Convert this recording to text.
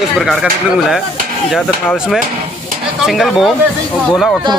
इस प्रकार का देखने को मिला है। ज़्यादातर माल इसमें सिंगल बो और गोला और फुल।